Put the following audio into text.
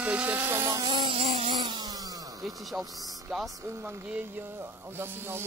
Wenn ich jetzt schon mal richtig aufs Gas irgendwann gehe hier und das nicht noch.